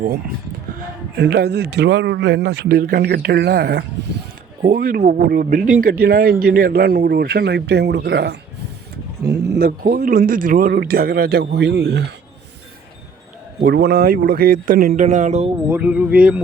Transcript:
ரெண்டாவது திருவாரூரில் என்ன சொல்லியிருக்கான்னு கேட்டீங்கன்னா, கோவில் ஒவ்வொரு பில்டிங் கட்டினா இன்ஜினியர்லாம் 100 வருஷம் லைஃப் டைம் கொடுக்குறா. இந்த கோவில் வந்து திருவாரூர் தியாகராஜா கோயில். ஒருவனாய் உலகேத்த நின்றனாலோ ஓருருவே.